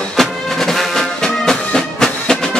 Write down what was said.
(no speech)